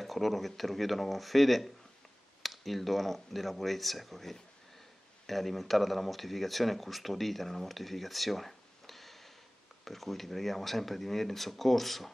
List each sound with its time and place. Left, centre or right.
0.0 s speech: centre